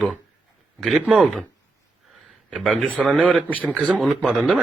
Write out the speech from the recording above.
Grip mi oldun? E ben dün sana ne öğretmiştim kızım, unutmadın değil mi?